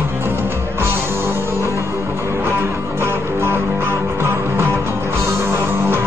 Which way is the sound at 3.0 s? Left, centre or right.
Right.